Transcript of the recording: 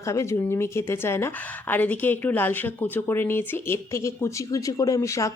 খাবে, ঝুমঝুমি খেতে চায় না। আর এদিকে একটু লাল শাক কুচো করে নিয়েছি, এর থেকে কুচি কুচি করে আমি শাক।